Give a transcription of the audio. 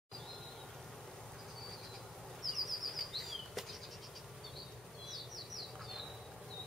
(no speech)